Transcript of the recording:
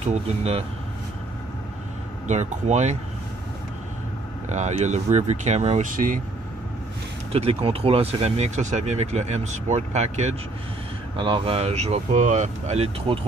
Autour d'un coin. Il y a le rear view camera aussi. Tous les contrôles en céramique, ça vient avec le M Sport Package. Alors, je ne vais pas aller trop trop.